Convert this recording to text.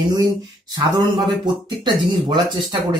Genuine সাধারণভাবে প্রত্যেকটা জিনিস বলার চেষ্টা করেছি।